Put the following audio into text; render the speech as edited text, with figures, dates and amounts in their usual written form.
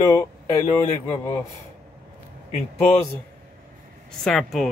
Hello, hello les guabofs. Une pause s'impose.